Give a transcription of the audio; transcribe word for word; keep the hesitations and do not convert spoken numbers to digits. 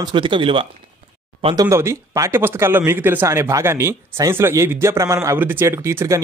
సాంస్కృతిక విలువ. పంతొమ్మిదవది, పాఠ్యపుస్తకాల్లో మీకు తెలుసా అనే భాగాన్ని సైన్స్లో ఏ విద్యా ప్రమాణం అభివృద్ధి చేయటకు టీచర్గా.